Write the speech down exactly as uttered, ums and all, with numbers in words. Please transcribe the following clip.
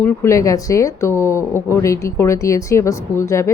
School খুলে গেছে, তো ওকে রেডি করে দিয়েছি, এবার স্কুল যাবে।